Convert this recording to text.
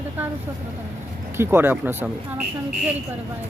এটা কাগজপত্র করে না। কি করে আপনার স্বামী? আমার স্বামী ফেরি করে বাইরে।